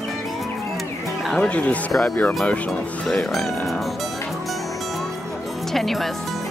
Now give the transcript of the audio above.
How would you describe your emotional state right now? Tenuous.